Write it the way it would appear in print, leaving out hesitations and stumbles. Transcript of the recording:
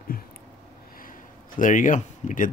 So there you go. We did